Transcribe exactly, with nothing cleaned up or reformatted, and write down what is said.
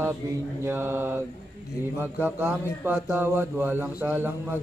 Binyag, di magkakamit patawad, walang salang mag.